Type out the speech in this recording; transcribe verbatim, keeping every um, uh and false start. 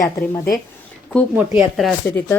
यात्रेमध्ये खूप मोठी यात्रा असते तिथं.